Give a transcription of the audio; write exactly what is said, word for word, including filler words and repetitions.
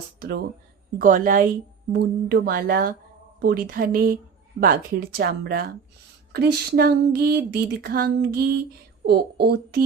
বস্ত্র, গলায় মুন্ডমালা, পরিধানে বাঘের চামড়া। কৃষ্ণাঙ্গী, দীর্ঘাঙ্গী ও অতি।